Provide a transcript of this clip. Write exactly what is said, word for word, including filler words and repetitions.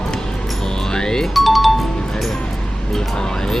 หอย เห็นไหมเนี่ยมีหอย